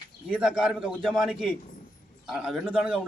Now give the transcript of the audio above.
గీత కార్మిక ఉద్యమానికి వెన్నుదన్నుగా.